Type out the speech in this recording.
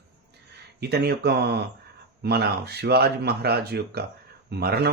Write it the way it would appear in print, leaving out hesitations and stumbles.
ఇతని యొక్క మన శివాజీ మహారాజు యొక్క మరణం.